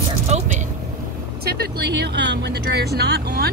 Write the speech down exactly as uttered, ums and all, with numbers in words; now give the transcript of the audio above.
Are open. Typically, um, when the dryer's not on,